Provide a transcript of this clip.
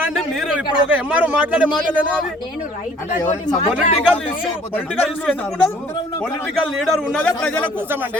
అంటే మీరు ఇప్పుడు ఒక ఎంఆర్ఓ మాట్లాడే మాటలేనా అవి? నేను రైతులతోటి political issue ఎందుకు ఉండదు? పొలిటికల్ లీడర్ ఉన్నదే ప్రజల కోసం అండి.